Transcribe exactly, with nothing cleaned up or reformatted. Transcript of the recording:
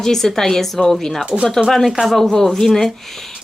Syta jest wołowina. Ugotowany kawał wołowiny.